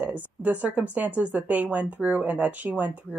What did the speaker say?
The circumstances that they went through and that she went through.